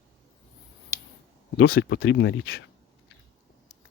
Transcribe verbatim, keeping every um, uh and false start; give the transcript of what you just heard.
Досить потрібна річ.